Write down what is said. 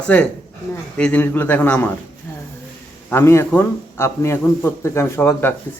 আছে? এই জিনিসগুলো তো এখন আমার। আমি এখন, আপনি এখন প্রত্যেক, আমি সবাই ডাকতেছি।